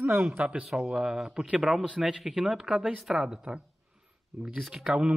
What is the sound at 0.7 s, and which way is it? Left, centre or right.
A man's voice, centre.